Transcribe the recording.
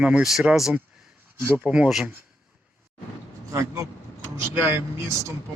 Ми всі разом допоможемо. Так, ну, кружляємо містом.